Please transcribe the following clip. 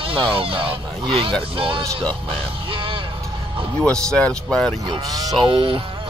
No, no, no. You ain't got to do all that stuff, man. If you are satisfied in your soul,